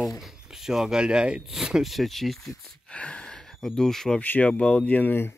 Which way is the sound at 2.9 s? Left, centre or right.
Left.